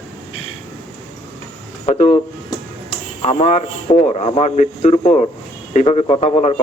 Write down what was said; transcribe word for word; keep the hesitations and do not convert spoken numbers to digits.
হয়তো আমার পর, আমার মৃত্যুর পর এইভাবে কথা বলার।